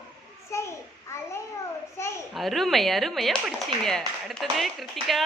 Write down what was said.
செய் அலையோசை. அருமை, அருமையா படிச்சீங்க. அடுத்தது கிருத்திகா.